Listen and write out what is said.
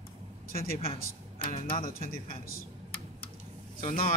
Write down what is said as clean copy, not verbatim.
20 pence and another 20 pence. So now.